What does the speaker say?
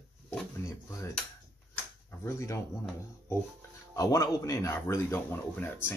Open it, but I really don't want to open. I want to open it, and I really don't want to open it at the same.